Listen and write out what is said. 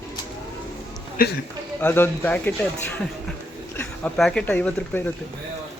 ಅದೊಂದು ಪ್ಯಾಕೆಟ್, ಆ ಪ್ಯಾಕೆಟ್ 50 ರೂಪಾಯಿ ಇರುತ್ತೆ.